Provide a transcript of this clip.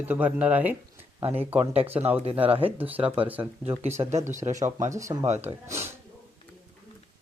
तो भरणार आहे आणि कॉन्टॅक्टचं नाव देणार आहे दुसरा पर्सन, जो की सध्या दुसरं शॉप माझं सांभाळतोय.